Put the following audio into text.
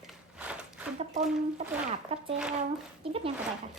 กินกับป่นกับลาบกับแจ่วกินกับหยังก็ได้ค่ะ